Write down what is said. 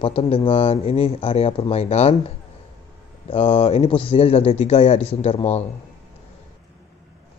Dengan ini area permainan. Ini posisinya di lantai 3 ya di Sunter Mall.